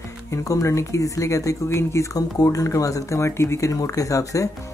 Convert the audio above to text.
इनको हम learning keys इसलिए कहते हैं क्योंकि इन कीज़ को हम कोड लर्न करवा सकते हैं हमारे टीवी के रिमोट के हिसाब से।